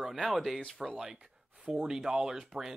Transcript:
nowadays for like $40 brand.